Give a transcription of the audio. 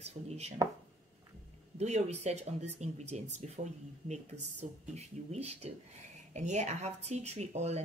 Exfoliation. Do your research on these ingredients before you make this soap if you wish to. And here I have tea tree oil.